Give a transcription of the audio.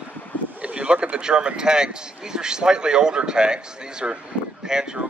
If you look at the German tanks, these are slightly older tanks. These are Panzer.